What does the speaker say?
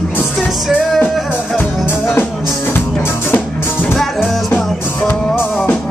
Superstitious. Ladders about to fall.